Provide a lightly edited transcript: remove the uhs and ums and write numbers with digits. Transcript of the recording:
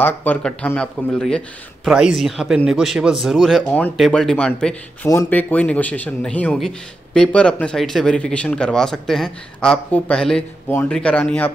लाख पर कट्ठा में आपको मिल रही है। प्राइस यहाँ पे नेगोशिएबल ज़रूर है, on table demand पे, फ़ोन पे कोई नेगोशिएशन नहीं होगी। पेपर अपने साइड से वेरिफिकेशन करवा सकते हैं। आपको पहले बाउंड्री करानी है।